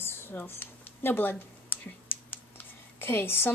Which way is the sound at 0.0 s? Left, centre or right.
Left.